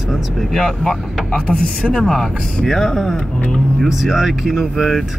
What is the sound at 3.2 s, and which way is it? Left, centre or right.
Speech, left.